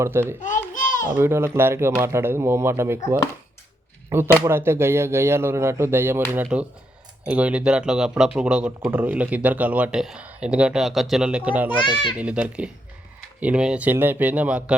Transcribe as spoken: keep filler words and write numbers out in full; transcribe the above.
పడుతుంది. ఆ వీడియోలో క్లారిటీగా మాట్లాడేది, మొహమాటం ఎక్కువ. ఉత్తప్పుడు అయితే గయ్య గయ్యాలు ఒరినట్టు దయ్యం ఒరినట్టు. ఇగో వీళ్ళిద్దరు అట్లా అప్పుడప్పుడు కూడా కొట్టుకుంటారు. వీళ్ళకి ఇద్దరికి అలవాటే, ఎందుకంటే అక్క చెల్లెలు లెక్కన అలవాటు అయిపోయింది వీళ్ళిద్దరికి. వీళ్ళు చెల్లి అయిపోయింది, మా అక్క.